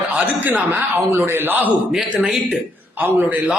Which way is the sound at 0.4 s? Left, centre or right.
Right.